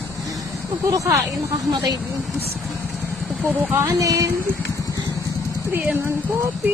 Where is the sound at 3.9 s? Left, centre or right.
Right.